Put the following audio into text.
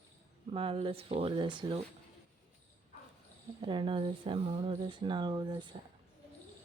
మొదటి దశ 4 దశలు, రెండవ దశ, మూడవ దశ, నాలుగవ దశ.